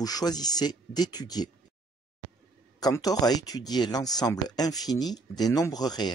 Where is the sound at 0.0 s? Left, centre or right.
Centre.